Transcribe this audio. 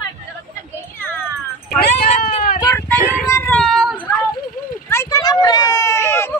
Picture tayo nga raw. Ay, tala, pre.